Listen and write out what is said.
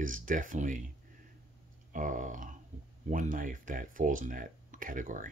Is definitely one knife that falls in that category.